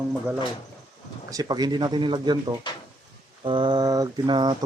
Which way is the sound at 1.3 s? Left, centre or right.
Centre.